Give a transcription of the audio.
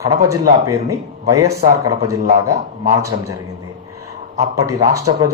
కడప జిల్లా పేరుని వైఎస్ఆర్ కడప జిల్లాగా మార్చడం జరిగింది. అప్పటి రాష్ట్ర ప్రజలు.